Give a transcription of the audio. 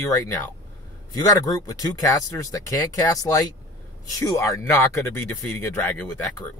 You right now, if you got a group with two casters that can't cast light, you are not going to be defeating a dragon with that group.